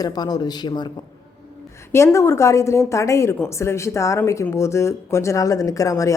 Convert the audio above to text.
சிறப்பான ஒரு விஷயமா இருக்கும். எந்த ஒரு காரியத்துலேயும் தடை இருக்கும். சில விஷயத்தை ஆரம்பிக்கும் போது கொஞ்ச நாள் அது நிற்கிற மாதிரி.